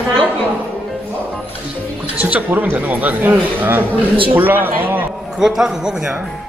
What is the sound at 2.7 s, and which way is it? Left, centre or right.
Speech, right.